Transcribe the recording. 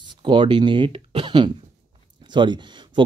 Coordinate, sorry,